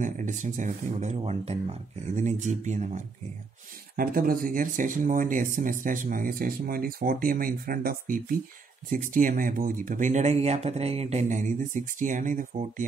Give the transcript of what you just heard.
Distance എടുത്ത് ഇവിടെ ഒരു 110 മാർക്ക് ചെയ്യുക. ഇതിന് GP എന്ന് മാർക്ക് ചെയ്യുക. അടുത്ത procedure station point എസും എസ് ഡാഷും mark ചെയ്യുക. Station point is 40 mm in front of PP, 60 mm above GP. അപ്പോൾ ഇതിന്റെ ഇടയ്ക്ക് ഗ്യാപ്പ് എത്രയായിരിക്കും? 10 ആയിരിക്കും. ഇത് 60 ആണ്, ഇത് 40.